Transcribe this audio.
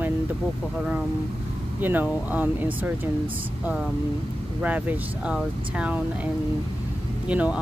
When the Boko Haram, insurgents ravaged our town and,